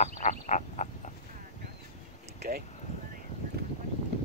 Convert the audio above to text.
Okay.